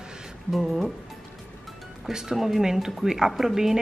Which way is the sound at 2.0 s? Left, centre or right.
Centre.